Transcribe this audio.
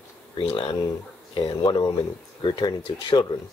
Green Lantern and Wonder Woman returning to children.